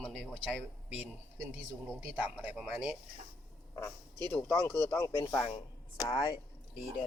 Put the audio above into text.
มันเรียกว่าใช้ปีนขึ้นที่สูงลงที่ต่ำอะไรประมาณนี้ ที่ถูกต้องคือต้องเป็นฝั่งซ้ายดีเดิน